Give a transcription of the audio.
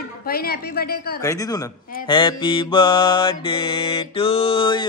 ભાઈને happy birthday કરો. કહી દીધું ને, happy birthday to.